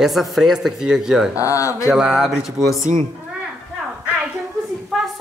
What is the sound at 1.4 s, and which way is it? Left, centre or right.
Speech, left.